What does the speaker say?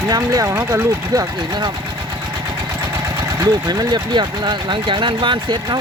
ยำแล้วเขาก็ลูบเชือกอีกนะครับ ลูบให้มันเรียบๆแล้วหลังจากนั้นว่านเสร็จเขา